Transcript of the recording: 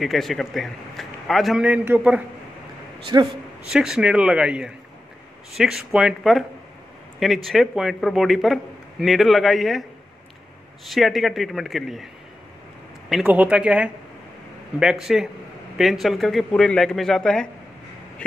कैसे करते हैं। आज हमने इनके ऊपर सिर्फ 6 नीडल लगाई है। 6 पॉइंट पर यानी 6 पॉइंट पर बॉडी पर नीडल लगाई है सियाटिका ट्रीटमेंट के लिए। इनको होता क्या है, बैक से पेन चल करके पूरे लेग में जाता है।